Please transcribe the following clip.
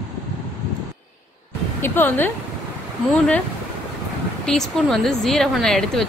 இப்போ வந்து 3 டீஸ்பூன் வந்து ஜீரகம் நான் எடுத்து.